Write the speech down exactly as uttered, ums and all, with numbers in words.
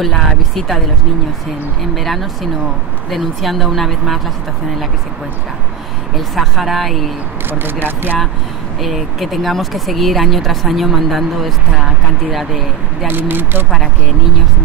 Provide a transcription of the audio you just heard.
La visita de los niños en, en verano, sino denunciando una vez más la situación en la que se encuentra el Sáhara y, por desgracia, eh, que tengamos que seguir año tras año mandando esta cantidad de, de alimento para que niños y